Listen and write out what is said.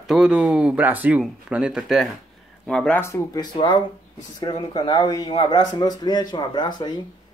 Todo o Brasil, planeta Terra. Um abraço, pessoal, e se inscreva no canal. E um abraço, meus clientes, um abraço aí.